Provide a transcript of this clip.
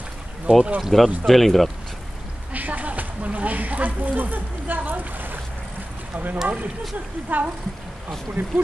От град Велинград. Абе, ако не.